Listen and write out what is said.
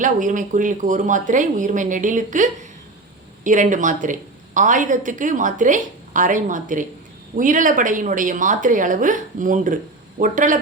உயிர்மை குறிலுக்கு ஒரு மாத்திரை, உயிர்மை நெடிலுக்கு 2 மாத்திரை, ஆயுதத்துக்கு மாத்திரை அரை மாத்திரை. உயிரளபடையினுடைய மாத்திரை அளவு 3, ஒற்றள.